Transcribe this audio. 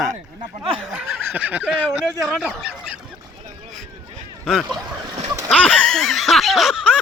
என்ன பண்றாங்க?